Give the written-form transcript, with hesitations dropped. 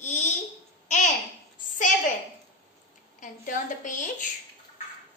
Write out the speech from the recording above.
E N, 7. And turn the page.